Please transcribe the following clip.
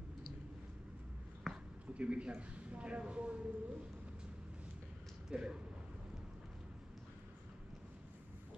Okay, we can go. Evet.